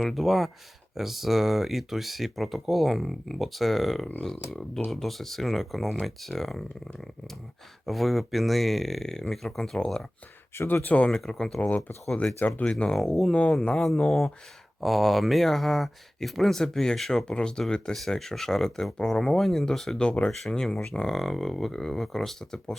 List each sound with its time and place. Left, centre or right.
0.0 s speech: centre
7.9 s speech: centre
10.8 s speech: left
11.1 s speech: centre
12.1 s speech: left
12.9 s speech: centre